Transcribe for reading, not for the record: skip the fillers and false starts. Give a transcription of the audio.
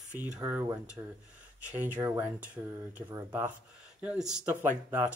Feed her, when to change her, when to give her a bath. You know, it's stuff like that.